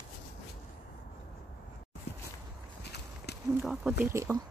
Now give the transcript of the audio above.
Ang gwapo diri oh.